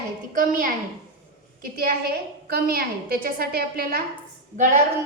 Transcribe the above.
ती कमी आहे. किती आहे? कमी आहे. त्याच्यासाठी आपल्याला गळा रुंदी.